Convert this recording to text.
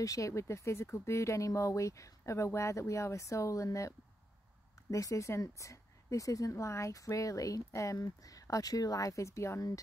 Associate with the physical Boode anymore. We are aware that we are a soul and that this isn't life really. Our true life is beyond.